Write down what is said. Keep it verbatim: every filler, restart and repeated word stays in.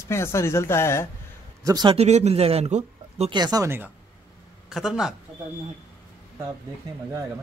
इसमें ऐसा रिजल्ट आया है, जब सर्टिफिकेट मिल जाएगा इनको तो कैसा बनेगा? खतरनाक। खतरनाक। आप देखने मजा आएगा।